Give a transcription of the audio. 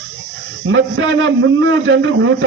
ಮಧ್ಯಾಹ್ನ 300 ಜನರಿಗೆ ಊಟ.